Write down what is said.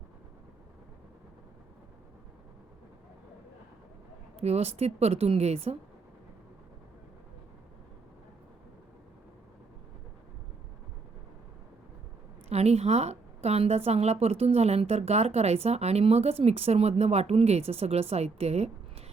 व्यवस्थित परतून घ्यायचं. आणि हा कांदा चांगला परतून झाल्यानंतर गार करायचा आणि मगच मिक्सरमधनं वाटून घ्यायचं सगळं साहित्य हे.